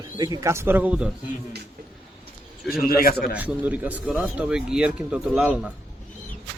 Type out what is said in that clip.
দেখি কাজ করা কবুতর, সুন্দরী কাজ করা। সুন্দরী কাজ করা, তবে গিয়ার কিন্তু অত লাল না।